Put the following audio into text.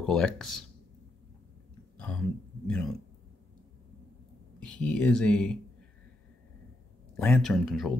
X. You know, he is a lantern control.